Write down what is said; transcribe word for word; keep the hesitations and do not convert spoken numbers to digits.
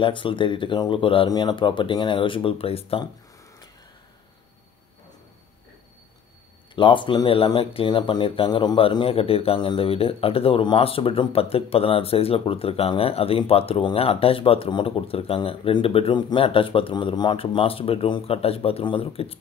லேக்ஸில் தேடிட்டு இருக்கிறவங்களுக்கு ஒரு அருமையான ப்ராப்பர்ட்டிங்க. நெகோஷியபிள் ப்ரைஸ் தான். லாஃப்ட்லேருந்து எல்லாமே க்ளீனாக பண்ணியிருக்காங்க. ரொம்ப அருமையாக கட்டியிருக்காங்க இந்த வீடு. அடுத்து ஒரு மாஸ்டர் பெட்ரூம் பத்துக்கு பதினாறு சைஸில் கொடுத்துருக்காங்க. அதையும் பார்த்துருவோங்க. அட்டாச் பாத்ரூம் மட்டும் கொடுத்துருக்காங்க. ரெண்டு பெட்ரூமுக்குமே அட்டாச் பாத்ரூம் வந்துடும். மாஸ்டர் மாஸ்டர் பெட்ரூமுக்கு அட்டாச் பாத்ரூம் வந்துடும். கிட்ஸ்.